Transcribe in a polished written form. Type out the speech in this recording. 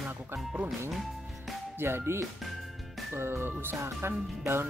Melakukan pruning, jadi usahakan daun.